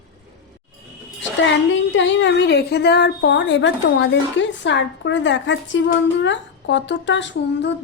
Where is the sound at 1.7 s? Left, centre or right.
Left.